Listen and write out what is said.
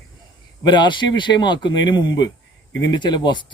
അപ്പോൾ രാഷ്ട്രീയ വിഷയമാക്കുന്നതിന് മുമ്പ് ഇതിന്റെ ചില വസ്തു